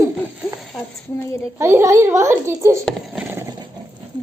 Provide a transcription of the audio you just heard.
Artık buna gerek yok. Hayır hayır, var, getir.